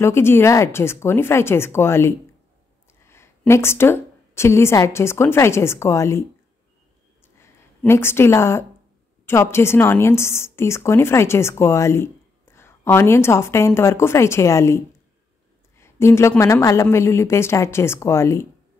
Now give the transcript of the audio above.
లోకి జీరా యాడ్ చేసుకొని ఫ్రై చేసుకోవాలి. Next chillies add చేసుకొని ఫ్రై చేసుకోవాలి. నెక్స్ట్ ఇలా చాప్ చేసిన ఆనియన్స్ తీసుకొని ఫ్రై చేసుకోవాలి. ఆనియన్స్ సాఫ్ట్ అయ్యేంత వరకు ఫ్రై చేయాలి. దీంట్లోకి మనం అల్లం వెల్లుల్లి పేస్ట్ యాడ్ చేసుకోవాలి.